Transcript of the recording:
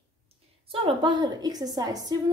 Sonra baxırıq exercise 7.